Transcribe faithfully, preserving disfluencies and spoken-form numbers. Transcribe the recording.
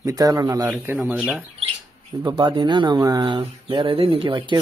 மித்ததெல்லாம் நல்லா இருக்குது நம்ம இதில். இப்போ பார்த்தீங்கன்னா நம்ம வேறு எதுவும் இன்றைக்கி வைக்க.